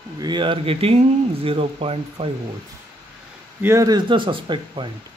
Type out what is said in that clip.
We are getting 0.5 volts. Here is the suspect point.